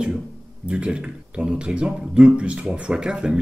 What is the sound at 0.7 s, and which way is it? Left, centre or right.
Speech, centre.